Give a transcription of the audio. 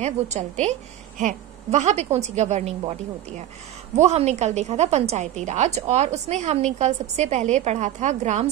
वो चलते हैं, वहां पे कौन सी गवर्निंग बॉडी होती है, वो हमने कल देखा था पंचायती राज। और उसमें हमने कल सबसे पहले पढ़ा था ग्राम।